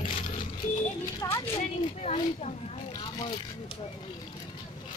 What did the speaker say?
நீங்க போய் வாங்கிக்கோங்க.